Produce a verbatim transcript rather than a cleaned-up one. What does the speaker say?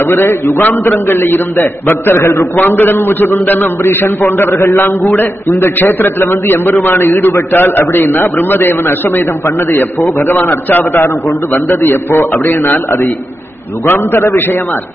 தவிர யுகாந்திரங்கள்ல இருந்த பக்தர்கள் ருக்வாங்கதன், முச்சுகுந்தன், அம்பரீஷன் போன்றவர்கள்லாம் கூட இந்த கஷேத்திரத்துல வந்து எம்பெருமான ஈடுபட்டால் அப்படின்னா பிரம்மதேவன் அஸ்வமேதம் பண்ணது எப்போ, பகவான் அர்ச்சாவதாரம் கொண்டு வந்தது எப்போ அப்படின்னால் அது யுகாந்தர விஷயமா.